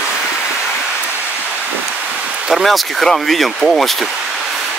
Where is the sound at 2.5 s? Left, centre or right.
Centre.